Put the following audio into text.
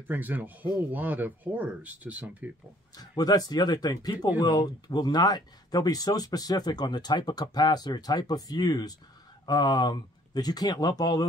Brings in a whole lot of horrors to some people. Well, that's the other thing. People will not, they'll be so specific on the type of capacitor, type of fuse, that you can't lump all those.